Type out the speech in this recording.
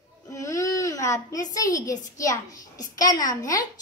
आपने सही गेस किया, इसका नाम है।